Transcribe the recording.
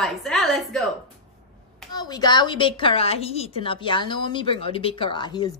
So yeah, let's go. Oh, we got we big karahi heating up. Y'all know when me bring out the big karahi is